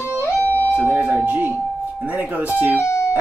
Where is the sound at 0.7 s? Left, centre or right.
Right.